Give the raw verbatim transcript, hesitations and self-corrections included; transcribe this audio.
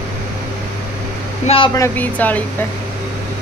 मैं अपने बीच वाली पे।